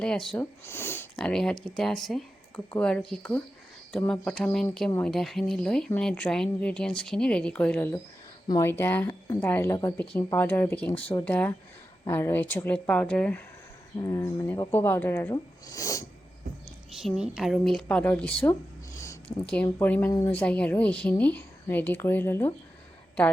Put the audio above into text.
আছোঁ আৰু ইহঁতকেইটা আছে, কুকু আৰু কিকু। তো মই প্ৰথমে এনেকৈ ময়দাখিনি লৈ মানে ড্ৰাই ইনগ্ৰিডিয়েণ্টছখিনি ৰেডি কৰি ল'লোঁ। ময়দা, তাৰে লগত baking powder, baking soda আৰু এই চকলেট পাউডাৰ, মানে ক'ক' পাউডাৰ আৰু এইখিনি আৰু মিল্ক পাউডাৰ দিছোঁ পৰিমাণ অনুযায়ী। আৰু এইখিনি ৰেডি কৰি ল'লোঁ। তাৰ।